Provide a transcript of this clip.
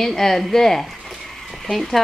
Can't talk.